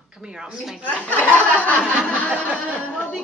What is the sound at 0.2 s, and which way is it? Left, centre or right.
Speech, centre.